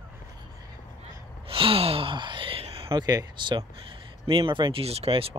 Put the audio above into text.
Okay, so me and my friend Jesus Christ.